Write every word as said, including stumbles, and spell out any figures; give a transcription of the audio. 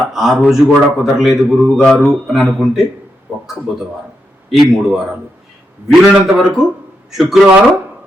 ఆ రోజు కూడా కుదరలేదు గురువు గారు అని అనుకుంటే ఒక్క బుధవారం. ఈ మూడు వారాలు వీలున్నంత వరకు శుక్రవారం.